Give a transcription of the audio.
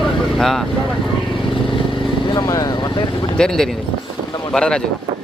ஆ. இது நம்ம வத்தகரெட்டிப்பட்டி. தெரியும் தெரியும். வரதராஜபுரம்.